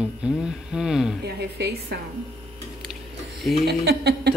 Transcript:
Uhum. É a refeição. Eita.